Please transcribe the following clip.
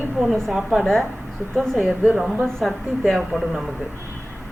போன சாப்பாடை சுத்தம் செய்கிறது ரொம்ப சக்தி தேவைப்படும் நமக்கு.